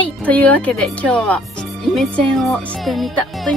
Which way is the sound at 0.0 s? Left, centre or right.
Left.